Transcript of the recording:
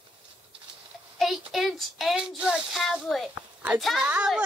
8-inch Android tablet. A tablet.